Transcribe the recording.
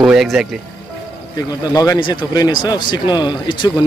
हो, एक्ज्याक्टली। त्यो गर्दा लगानी चाहिँ थुप्रै नै छ, सिक्न इच्छुक हुने।